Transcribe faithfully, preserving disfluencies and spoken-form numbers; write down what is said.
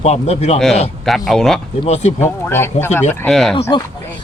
ความเด้อพี่น้อง เออ เด้อ กลับเอาเนาะ เห็นว่าสิบหกออกหกสิบเอ็ด เออ เลย